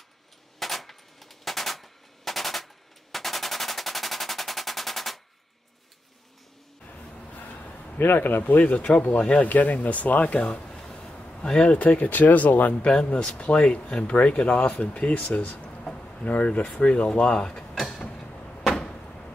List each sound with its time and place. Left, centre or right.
0.6 s machine gun: centre
6.9 s a sound: left
8.0 s speech: left
9.5 s speech: left
10.7 s speech: centre; by 12.8 s left
13.1 s speech: left
15.8 s a sound: centre
16.3 s speech: left
17.7 s mechanisms: centre
18.1 s a sound: centre